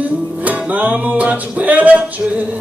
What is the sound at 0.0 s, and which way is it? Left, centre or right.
Music, right.